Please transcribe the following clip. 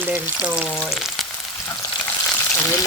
แดงซอย เอาไว้